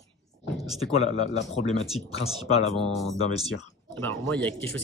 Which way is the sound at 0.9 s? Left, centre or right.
Left.